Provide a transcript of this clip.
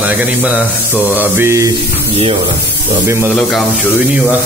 का नहीं बना, तो अभी ये हो रहा, तो अभी मतलब काम शुरू ही नहीं हुआ।